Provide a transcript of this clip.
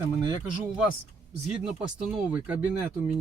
Мене. Я кажу, у вас згідно постанови Кабінету.